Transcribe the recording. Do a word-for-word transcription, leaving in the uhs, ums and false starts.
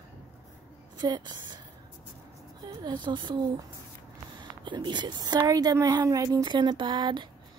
Fifth. That's also gonna be fifth. Sorry that my handwriting's kinda bad.